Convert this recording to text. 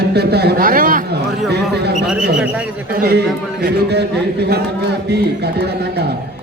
नंतरचा होणारा सामना जय सेवा संघ ए विरुद्ध जय सेवा संघ बी, काटेरा तांडा.